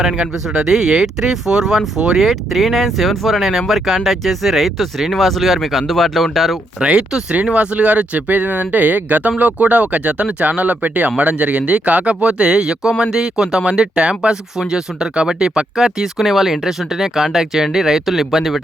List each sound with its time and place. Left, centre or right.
0.0 s speech: centre
6.7 s speech: centre